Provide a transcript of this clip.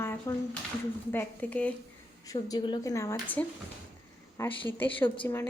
এখন ব্যাগ থেকে সবজিগুলোকে নামাচ্ছে। আর শীতের সবজি মানে।